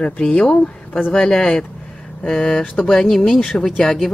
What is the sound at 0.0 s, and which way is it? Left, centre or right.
Speech, left.